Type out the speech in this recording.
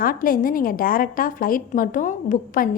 நாட்டிலேருந்து நீங்கள் டேரெக்டாக ஃப்ளைட் மட்டும் புக் பண்ணி.